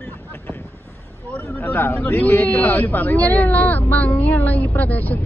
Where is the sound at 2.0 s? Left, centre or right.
Left.